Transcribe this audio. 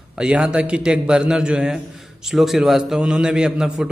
और यहाँ तक कि टेक बर्नर जो है श्लोक श्रीवास्तव, उन्होंने भी अपना फोटो।